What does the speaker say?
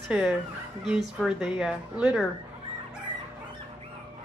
To use for the litter.